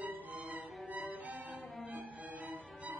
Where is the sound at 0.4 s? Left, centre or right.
Right.